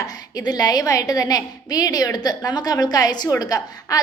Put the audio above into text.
ഇത് ലൈവായിട്ട് തന്നെ വീഡിയോ എടുത്ത് നമുക്ക് അവൾക്ക് അയച്ചു കൊടുക്കാം.